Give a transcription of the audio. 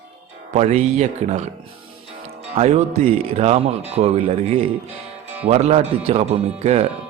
பழைய கிணறு. அயோத்தி ராமர் கோவில் அருகே வரலாற்று சிறப்புமிக்க